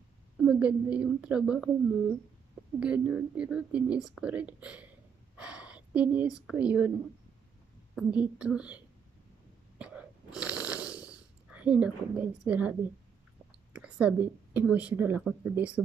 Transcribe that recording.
Maganda yung trabaho mo. Ganun. Pero tiniis ko rin. Tiniis ko yun dito. Ay nako guys, grabe. Sabi, emotional ako today. So,